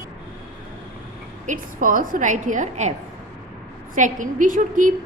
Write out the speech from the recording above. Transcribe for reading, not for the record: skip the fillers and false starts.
It's false, so write here F. Second, we should keep